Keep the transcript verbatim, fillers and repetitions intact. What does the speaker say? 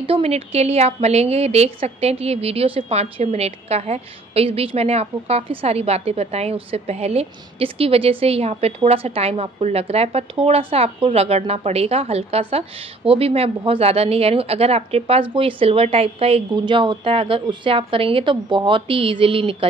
दो मिनट के लिए आप मलेंगे। देख सकते हैं कि ये वीडियो सिर्फ पाँच छः मिनट का है और इस बीच मैंने आपको काफ़ी सारी बातें बताई उससे पहले, जिसकी वजह से यहाँ पे थोड़ा सा टाइम आपको लग रहा है, पर थोड़ा सा आपको रगड़ना पड़ेगा हल्का सा, वो भी मैं बहुत ज़्यादा नहीं कह रही हूँ। अगर आपके पास वो ये सिल्वर टाइप का एक गूंजा होता है, अगर उससे आप करेंगे तो बहुत ही ईजिली निकल।